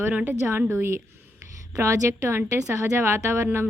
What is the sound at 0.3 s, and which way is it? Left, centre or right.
A woman's voice, right.